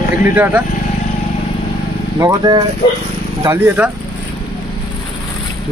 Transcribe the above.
1 litre এটা, লগতে দালি এটা।